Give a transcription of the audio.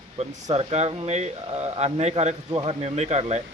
पण सरकारने अन्यायकारक जो हा निर्णय काढला आहे.